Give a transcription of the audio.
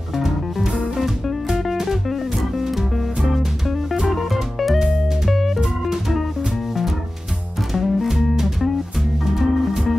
(no speech)